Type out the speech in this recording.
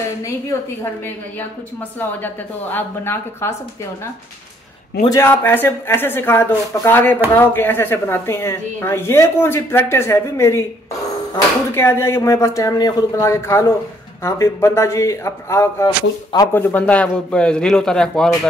नहीं भी होती घर में या कुछ मसला हो जाता है तो आप बना के खा सकते हो ना। मुझे आप ऐसे ऐसे सिखा दो, पका के बताओ कि ऐसे ऐसे बनाते हैं। हाँ, ये कौन सी प्रैक्टिस है अभी मेरी। हाँ, खुद कह दिया कि मेरे पास टाइम नहीं है, खुद बना के खा लो। हाँ, फिर बंदा जी खुद आपको जो बंदा है वो जलील होता रहा, ख्वार होता।